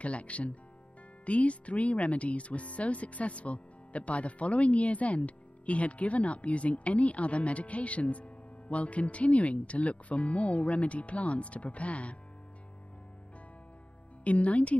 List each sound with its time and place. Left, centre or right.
0.0 s speech: left
14.2 s speech: left